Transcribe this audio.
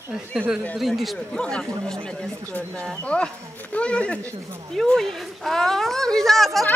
Ring is. Magától is megy ez körbe. Jó, Jézus! Vigyázat!